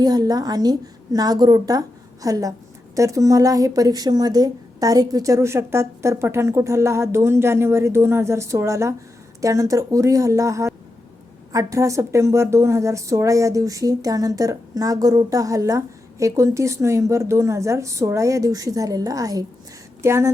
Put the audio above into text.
हल्ला आणि नागरोटा हल्ला. तर तुम्हाला हे परीक्षेमध्ये तारीख विचारू शकतात. तर पठाणकोट हल्ला हा 2 जानेवारी 2016ला, त्यानंतर उरी हल्ला हा 18 सप्टेंबर 2016 या दिवशी, त्यानंतर नागरोटा हल्ला 29 नोव्हेंबर 2016 या दिवशी झालेला आहे. त्यानंतर.